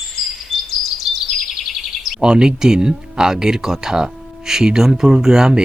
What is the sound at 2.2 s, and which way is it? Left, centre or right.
Speech, centre.